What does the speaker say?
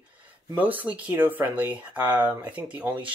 Mostly keto friendly. I think the only